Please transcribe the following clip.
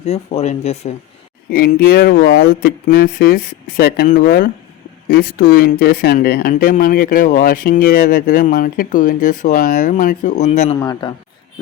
4 inches. Interior wall thickness is second wall is 2 inches అండి. అంటే మనకి ఇక్కడ వాషింగ్ ఏరియా దగ్గర మనకి 2 ఇంచెస్ వాల్ అనేది మనకి ఉందన్నమాట.